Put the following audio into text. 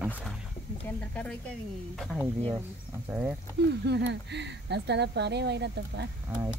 Vamos a ver. Aquí anda el carro ahí, Kevin. Ay, Dios. Vamos a ver. Hasta la pared va a ir a tapar. Ahí.